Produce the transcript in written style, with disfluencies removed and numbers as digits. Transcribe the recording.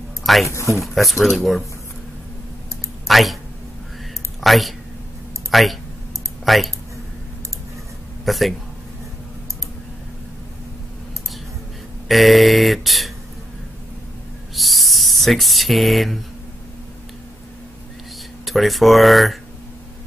Ooh, that's really warm. I. Nothing. 8, 16, 24.